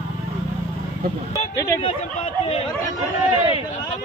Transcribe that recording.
Telugu Desam party.